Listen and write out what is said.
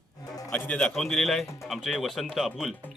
आज ते दाखवून दिलेलं आहे. आमचे वसंत अबुल.